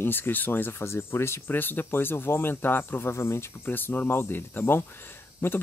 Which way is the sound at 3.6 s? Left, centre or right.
Left.